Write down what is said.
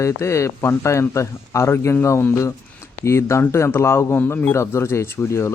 అయితే పంట ఎంత ఆరోగ్యంగా ఉందో, ఈ దంటు ఎంత లావుగా ఉందో మీరు అబ్జర్వ్ చేయొచ్చు వీడియోలో.